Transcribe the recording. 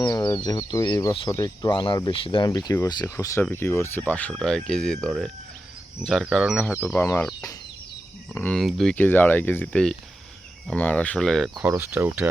যেহেতু এই বছরে একটু আনার বেশি দামে বিক্রি করছি, খুচরা বিক্রি করছি 500 টাকা কেজি দরে, যার কারণে হয়তো বা আমার 2 কেজি 2.5 কেজিতেই আমার আসলে খরচটা উঠে।